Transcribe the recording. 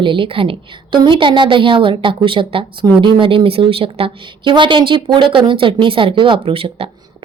खाणे. तुम्ही त्यांना दह्यावर टाकू शकता, स्मूदीमध्ये मिसळू शकता किंवा त्यांची पूड करून चटणीसारखे वापरू शकता.